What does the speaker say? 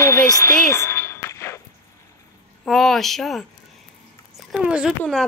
Povestesc. Așa. Că am văzut una.